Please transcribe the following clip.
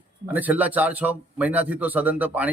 અને છેલ્લા 4-6 મહિનાથી તો સદંતર પાણી.